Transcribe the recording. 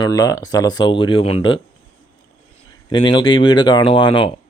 ഉള്ള സ്ഥല സൗകര്യവുമുണ്ട്. ഇനി നിങ്ങൾക്ക് ഈ വീട് കാണുവാനോ